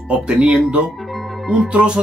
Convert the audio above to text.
Obteniendo un trozo.